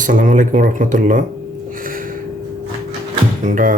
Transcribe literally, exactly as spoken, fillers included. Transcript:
আসসালামু আলাইকুম রহমতুল্লাহ। আমরা।